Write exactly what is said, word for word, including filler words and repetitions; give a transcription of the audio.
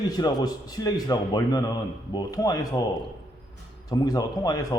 실내기실하고 실내기실하고 멀면은 뭐 통화해서 전문기사가 통화해서.